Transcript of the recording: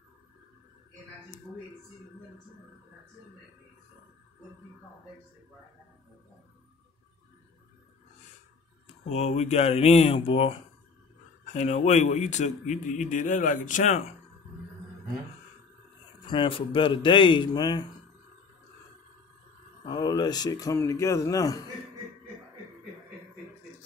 And I just go ahead and send the money to him, and I tell him that man something. What if he call back and say, bro, I ain't got no more money. Boy, we got it in, boy. Ain't no way. What you took, you did that like a champ. Mm-hmm. Praying for better days, man. All that shit coming together now.